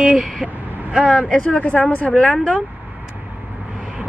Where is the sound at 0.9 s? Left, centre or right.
Left.